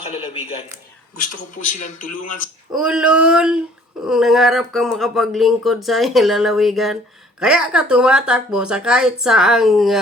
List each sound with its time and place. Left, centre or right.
0.0 s speech: left
1.6 s speech: left
2.7 s speech: centre